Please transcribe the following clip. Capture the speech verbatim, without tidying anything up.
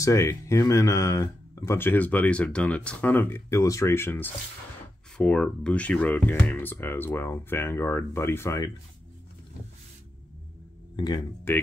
Say, him and uh, a bunch of his buddies have done a ton of illustrations for Bushiroad games as well. Vanguard, Buddyfight. Again, big.